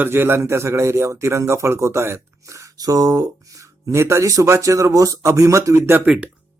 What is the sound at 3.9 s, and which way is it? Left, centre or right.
Speech, right.